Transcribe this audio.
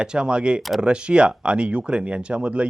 याच्या मागे रशिया आणि युक्रेन यांच्यामधलं.